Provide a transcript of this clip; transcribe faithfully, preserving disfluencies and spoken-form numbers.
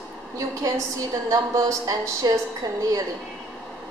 You can see the numbers and shapes clearly.